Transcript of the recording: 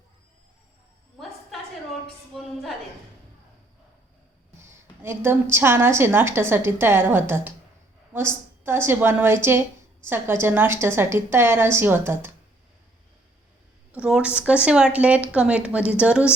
मस्त असे रोट्स बनवून झालेत, एकदम छान असे नाश्त्यासाठी तयार होतात. मस्त असे बनवायचे, सकाळच्या नाश्त्यासाठी तयार असे होतात. रोट्स कसे वाटलेत कमेंटमध्ये जरूर.